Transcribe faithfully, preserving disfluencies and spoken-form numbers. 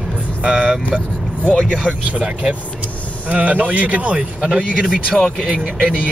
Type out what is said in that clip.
Um, what are your hopes for that, Kev? And are you Uh, not to die. gonna, and are you going to be targeting any